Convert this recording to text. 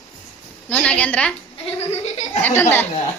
నువ్వు నాగేంద్ర, ఎట్టుందా?